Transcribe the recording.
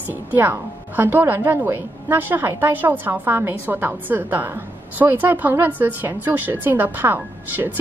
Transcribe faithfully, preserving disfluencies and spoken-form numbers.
洗掉。很多人认为那是海带受潮发霉所导致的，所以在烹饪之前就使劲的泡，使劲。